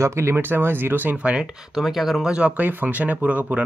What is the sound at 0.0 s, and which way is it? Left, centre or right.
Speech, right.